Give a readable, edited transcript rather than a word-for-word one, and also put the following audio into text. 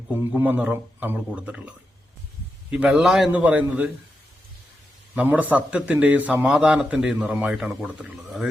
കുങ്കുമ നിറം നമ്മൾ കൊടുത്തിട്ടുള്ളത്. ഈ വെള്ള എന്ന് പറയുന്നത് നമ്മുടെ സത്യത്തിന്റെയും സമാധാനത്തിന്റെയും നിറമായിട്ടാണ് കൊടുത്തിട്ടുള്ളത്. അതായത്